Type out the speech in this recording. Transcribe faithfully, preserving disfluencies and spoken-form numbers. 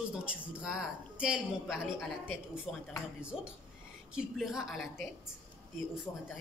Dont tu voudras tellement parler à la tête et au for intérieur des autres, qu'il plaira à la tête et au for intérieur.